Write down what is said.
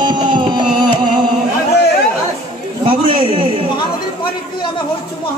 ବାବୁରେ। ମହାନଦୀର ପାନି ପିଇ ଆମେ ହଉଛୁ।